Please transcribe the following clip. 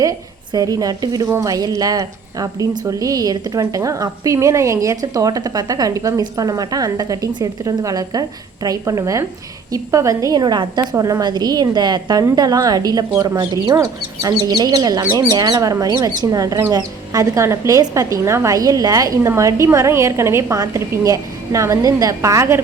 சரி நட்டு விடுவோம் வயலில் அப்படின்னு சொல்லி எடுத்துகிட்டு வந்துட்டேங்க. அப்பயுமே நான் எங்கேயாச்சும் தோட்டத்தை பார்த்தா கண்டிப்பாக மிஸ் பண்ண மாட்டேன். அந்த கட்டிங்ஸ் எடுத்துகிட்டு வந்து வளர்க்க ட்ரை பண்ணுவேன். இப்போ வந்து என்னோடய அத்தை சொன்ன மாதிரி இந்த தண்டெல்லாம் அடியில் போகிற மாதிரியும் அந்த இலைகள் எல்லாமே மேலே வர மாதிரியும் வச்சு நடுறேங்க. அதுக்கான பிளேஸ் பார்த்திங்கன்னா வயலில் இந்த மடி மரம் ஏற்கனவே பார்த்துருப்பீங்க. நான் வந்து இந்த பாகர்.